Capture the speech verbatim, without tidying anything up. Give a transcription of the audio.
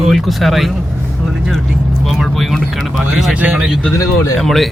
ഓൽക്കു സാറായി. അപ്പോൾ നമ്മൾ പോയി കൊണ്ടിരിക്കുകയാണ്. ബാക്കി വിശേഷങ്ങൾ യുദ്ധത്തിന് പോലെ. നമ്മൾ.